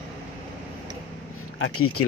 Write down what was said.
Aki iki.